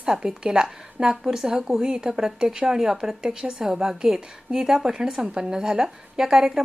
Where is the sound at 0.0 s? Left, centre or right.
Centre.